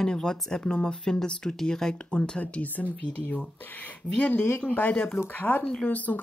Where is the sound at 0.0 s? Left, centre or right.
Centre.